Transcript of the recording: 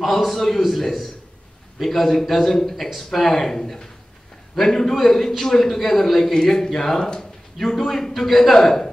Also useless because it doesn't expand. When you do a ritual together like a yajna, you do it together.